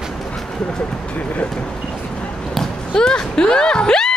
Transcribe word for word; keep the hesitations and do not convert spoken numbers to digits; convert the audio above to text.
うわうわ。